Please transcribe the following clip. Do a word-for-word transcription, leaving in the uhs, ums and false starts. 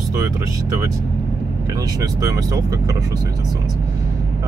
Стоит рассчитывать конечную стоимость. Ох, как хорошо светит солнце.